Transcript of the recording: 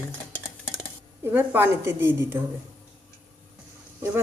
এবার পানিতে দিয়ে দিতে হবে। এবার।